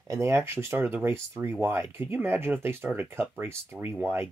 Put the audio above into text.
And they actually started the race 3 wide. Could you imagine if they started a Cup race 3 wide?